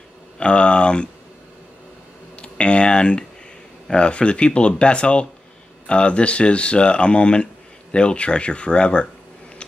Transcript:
And for the people of Bethel, this is a moment they'll treasure forever.